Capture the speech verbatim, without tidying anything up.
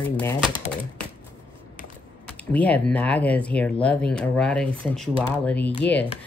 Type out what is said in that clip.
Magical. We have Nagas here, loving, erotic, sensuality. Yeah.